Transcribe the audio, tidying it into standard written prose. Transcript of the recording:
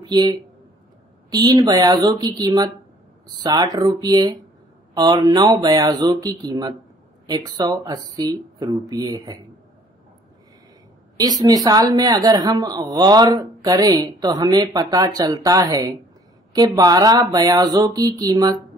रुपये, 3 बयाजों की कीमत 60 रुपये और 9 बयाजों की कीमत 180 रुपये है। इस मिसाल में अगर हम गौर करें तो हमें पता चलता है कि 12 बयाजों की कीमत।